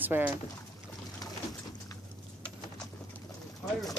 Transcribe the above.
Swear.